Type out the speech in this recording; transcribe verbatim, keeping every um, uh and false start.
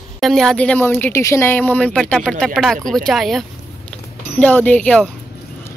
हम यहाँ देना मोमिन की ट्यूशन आए, मोमिन पढ़ता पढ़ता पढ़ाकू बच्चा आया। जाओ दे के आओ।